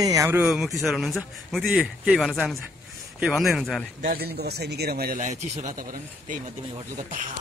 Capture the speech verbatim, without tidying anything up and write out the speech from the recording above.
हाम्रो मुक्ति सर हुनुहुन्छ। मुक्तिजी, केही भन्न चाहनुहुन्छ? केही भन्दै हुनुहुन्छ उहाँले? दार्जिलिङको बसाइ निकै रमाइलो लाग्यो, चिसो वातावरण, त्यही मध्ये पनि होटलको।